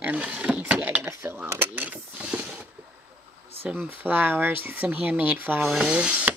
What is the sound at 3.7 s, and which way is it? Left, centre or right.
Speech, right.